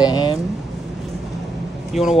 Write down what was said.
Damn. You wanna